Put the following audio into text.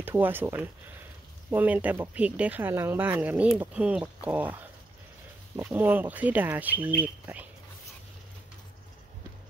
ทั่วสวน บ่แม่นแต่บักพริกเด้ค่ะ หลังบ้านก็มีบักฮุ่ง บักกอ บักม่วง บักสีดา ฉีดไป